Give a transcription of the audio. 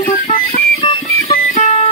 (no speech)